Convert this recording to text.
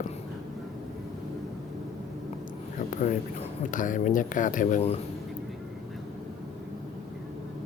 ครับพ่อแม่พี่น้องถ่ายบรรยากาศให้เบิ่ง